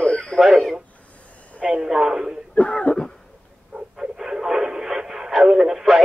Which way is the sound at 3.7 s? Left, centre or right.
Centre.